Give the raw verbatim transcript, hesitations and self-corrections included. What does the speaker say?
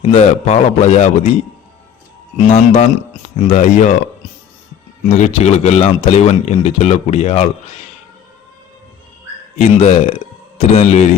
இந்த பால பிரஜாபதி நான் தான் இந்த ஐயா நிகழ்ச்சிகளுக்கெல்லாம் தலைவன் என்று சொல்லக்கூடிய ஆள். இந்த திருநெல்வேலி.